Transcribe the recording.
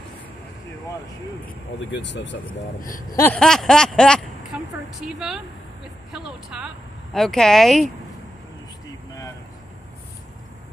I see a lot of shoes. All the good stuff's at the bottom. Comfortiva with pillow top. Okay. Those are Steve Madden.